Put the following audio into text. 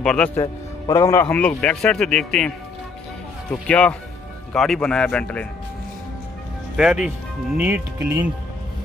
ज़बरदस्त है। और अगर हम लोग बैक साइड से देखते हैं तो क्या गाड़ी बनाया बेंटले ने, very NEET clean.